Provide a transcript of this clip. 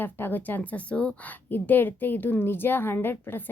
ಆಗೋ ಚಾನ್ಸಸ್ಸು ಇದ್ದೇ ಇರುತ್ತೆ. ಇದು ನಿಜ, 100%.